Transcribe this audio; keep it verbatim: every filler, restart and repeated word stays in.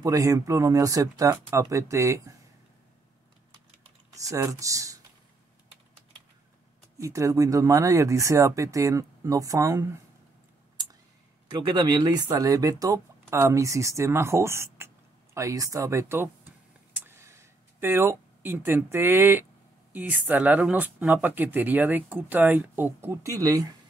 Por ejemplo, no me acepta apt search i tres Windows Manager, dice apt not found. Creo que también le instalé btop a mi sistema host. Ahí está btop. Pero intenté instalar unos, una paquetería de Qtile o Qtile.